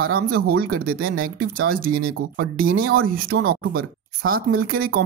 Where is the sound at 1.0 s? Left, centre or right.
Right.